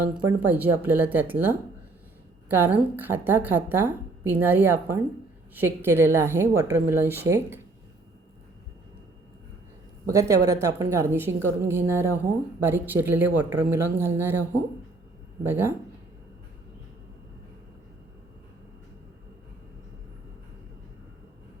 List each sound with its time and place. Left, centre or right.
0.3 s a woman's voice: centre
10.1 s a woman's voice: centre
15.4 s a woman's voice: centre